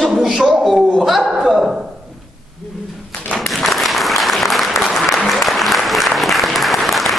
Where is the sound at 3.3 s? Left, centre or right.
Centre.